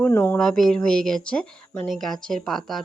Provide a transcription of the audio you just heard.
নোংরা বের হয়ে গেছে, মানে গাছের পাতা।